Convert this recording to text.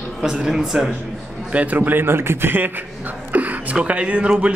Посмотри на цены. 5 рублей 0 копеек. Сколько 1 рубль?